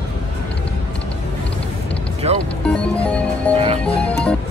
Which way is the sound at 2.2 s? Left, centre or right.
Centre.